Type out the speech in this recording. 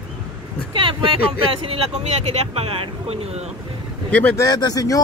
¿Qué me puedes comprar si ni la comida querías pagar, coñudo? ¿Qué mete este señor?